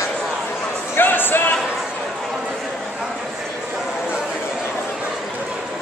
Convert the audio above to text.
Go, son!